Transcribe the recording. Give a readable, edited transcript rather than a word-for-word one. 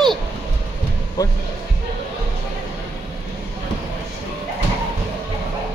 What?